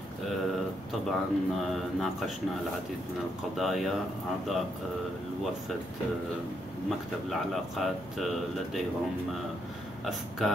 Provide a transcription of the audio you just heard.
طبعا ناقشنا العديد من القضايا. أعضاء الوفد مكتب العلاقات لديهم أفكار.